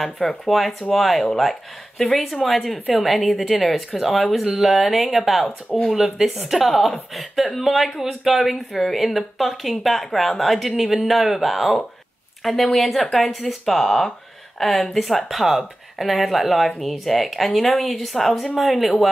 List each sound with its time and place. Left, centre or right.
0.5 s speech: centre